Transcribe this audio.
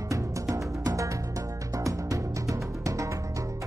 (no speech)